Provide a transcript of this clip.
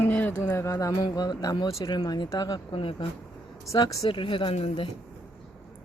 작년에도 내가 남은 거 나머지를 많이 따갖고 내가 싹쓸이를 해갔는데.